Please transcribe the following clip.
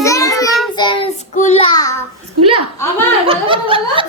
স্কুলা। স্কুলা। আবার ভালো করে বলো।